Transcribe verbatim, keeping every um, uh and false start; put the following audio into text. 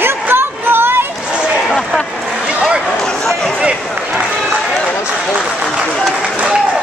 You go, boy!